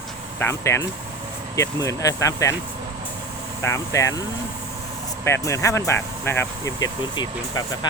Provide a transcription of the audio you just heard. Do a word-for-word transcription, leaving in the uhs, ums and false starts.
สามแสนเจ็ดหมื่นเออสามแสน สามแสน แปดหมื่นห้าพันบาทนะครับ เอ็ม เจ็ดศูนย์สี่ศูนย์ ปรับสภาพ